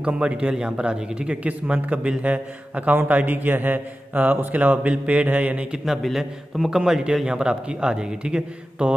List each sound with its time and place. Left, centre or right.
0.0 s a man's voice: right
1.4 s a man's voice: right
5.9 s a man's voice: centre
6.8 s speech: centre